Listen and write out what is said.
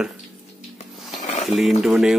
Glindune.